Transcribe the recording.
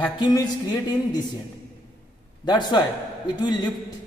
Vacuum is created in this end. That's why it will lift.